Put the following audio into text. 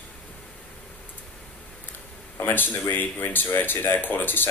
I mentioned that we integrated air quality